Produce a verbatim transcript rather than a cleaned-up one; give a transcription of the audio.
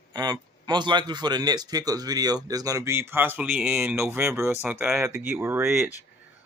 Um, most likely for the next pickups video that's gonna be possibly in November or something. I have to get with Reg.